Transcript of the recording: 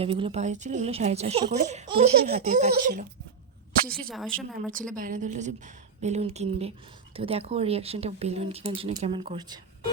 এগুলো পাওয়া যাচ্ছিলো, এগুলো 450 করে, পুরোপুরি হাতের কাজ ছিল। শেষে যাওয়ার সময় আমার ছেলে বায়না ধরলো যে বেলুন কিনবে। তো দেখো ওর রিয়াকশনটা, বেলুন কেনার জন্য কেমন করছে।